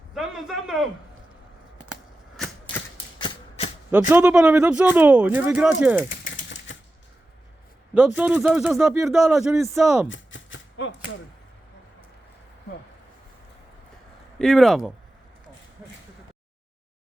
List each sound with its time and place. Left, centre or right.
0.1 s a sound: centre
2.7 s typewriter: centre
4.1 s speech: centre
7.9 s speech: centre
10.1 s chopping: left
14.3 s speech: centre